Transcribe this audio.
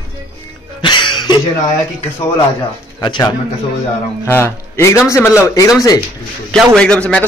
Vision आया कि कसोल आ जा। अच्छा, मैं कसोल जा रहा हूँ। हाँ, एकदम से, मतलब एकदम से क्या हुआ एकदम से? मैं तो